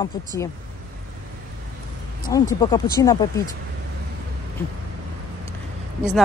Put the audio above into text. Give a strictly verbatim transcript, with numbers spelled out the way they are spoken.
Пути. Ну, типа капучино попить. Не знаю.